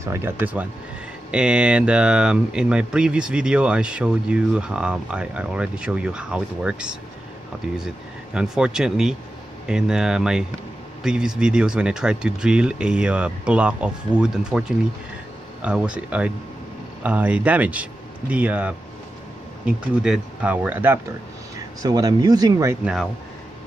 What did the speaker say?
So I got this one. And in my previous video, I showed you how I already showed you how it works, how to use it. Unfortunately, in my previous videos, when I tried to drill a block of wood, unfortunately, I damaged the included power adapter. So what I'm using right now